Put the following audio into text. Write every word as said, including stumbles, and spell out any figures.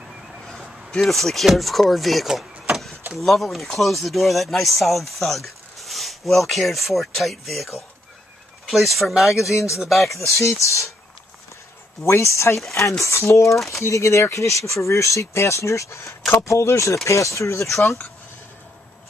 Beautifully cared for vehicle. I love it when you close the door, that nice solid thud. Well cared for, tight vehicle. Place for magazines in the back of the seats. Waist height and floor heating and air conditioning for rear seat passengers. Cup holders and a pass through to the trunk.